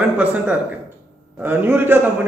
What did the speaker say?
7% இருக்குது. நியூரிகா கம்பெனி.